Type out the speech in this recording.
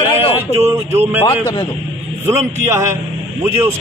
जो मैंने जुल्म किया है, मुझे उस।